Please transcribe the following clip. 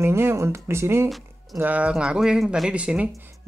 Ininya untuk di sini nggak ngaruh ya, yang tadi di sini.